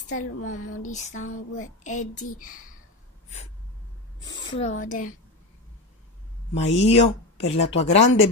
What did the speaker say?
L'uomo di sangue e di frode. Ma io, per la tua grande.